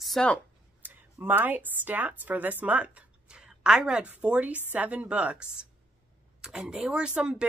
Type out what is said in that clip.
So, my stats for this month. I read 47 books, and they were some